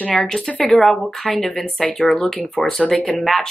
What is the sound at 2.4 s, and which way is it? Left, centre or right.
Speech, left.